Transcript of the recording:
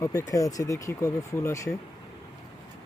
অপেক্ষায় আছি, দেখি কবে ফুল আসে।